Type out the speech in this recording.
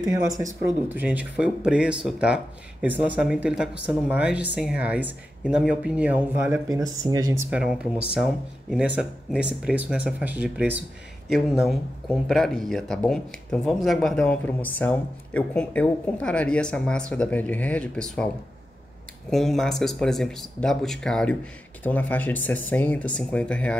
Em relação a esse produto, gente, que foi o preço, tá? Esse lançamento ele tá custando mais de R$ 100 e, na minha opinião, vale a pena sim a gente esperar uma promoção e nesse preço, nessa faixa de preço, eu não compraria, tá bom? Então vamos aguardar uma promoção. Eu compararia essa máscara da Bed Head, pessoal, com máscaras, por exemplo, da Boticário, que estão na faixa de 60, R$ 50.